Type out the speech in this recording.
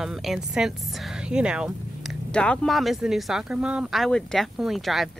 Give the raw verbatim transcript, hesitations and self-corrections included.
Um, and since, you know, dog mom is the new soccer mom, I would definitely drive